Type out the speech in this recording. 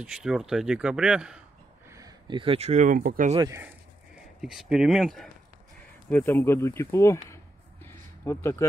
4 декабря. И хочу я вам показать эксперимент. В этом году тепло. Вот такая.